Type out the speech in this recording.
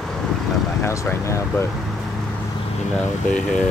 I'm at my house right now, but you know, they